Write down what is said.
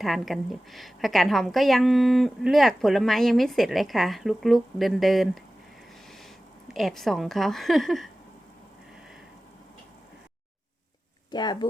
ทานกันอยู่ผักกาดหอมก็ยังเลือกผลไม้ยังไม่เสร็จเลยค่ะ ลุกๆเดินๆแอบส่องเขา จ้า